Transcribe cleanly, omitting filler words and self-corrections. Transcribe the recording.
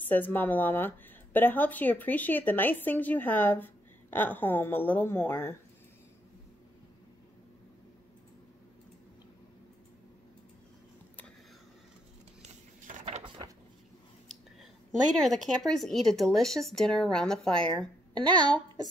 Says Mama Llama, but it helps you appreciate the nice things you have at home a little more. Later, the campers eat a delicious dinner around the fire. And now it's